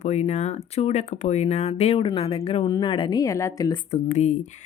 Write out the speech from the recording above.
పోయినా, చూడకపోయినా దేవుడు నా దగ్గర ఉన్నాడని ఎలా తెలుస్తుంది?